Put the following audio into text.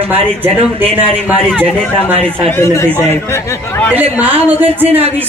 મારી જન્મ દેનારી મારી જનેતા મારી સાથે નથી સાહેબ. એટલે મા વગર છે ને આ.